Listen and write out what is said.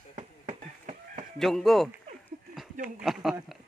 Junggo. Junggo.